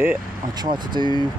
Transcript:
I try to do